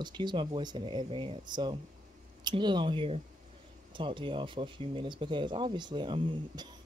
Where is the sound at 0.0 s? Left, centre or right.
Centre.